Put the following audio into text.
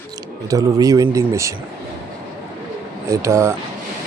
এটা হলো rewinding machine. এটা।